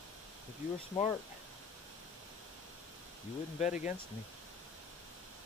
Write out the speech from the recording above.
If you were smart, you wouldn't bet against me.